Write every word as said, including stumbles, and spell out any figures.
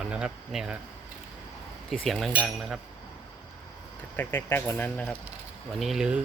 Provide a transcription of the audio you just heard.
นะครับเนี่ยฮะ ที่เสียงดังๆนะครับ แต๊กแต๊กแต๊กวันนั้นนะครับ วันนี้รื้อ